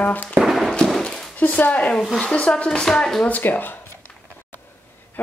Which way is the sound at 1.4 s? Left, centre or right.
Left.